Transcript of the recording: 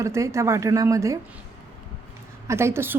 करते त्या वाटणामध्ये. आता इथं.